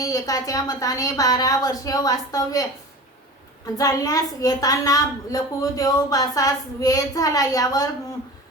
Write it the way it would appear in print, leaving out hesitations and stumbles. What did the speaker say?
एकाच्या मताने 12 वर्षे वास्तव्य. जालन्यास येताना लखुदेवबासास वेध झाला. यावर.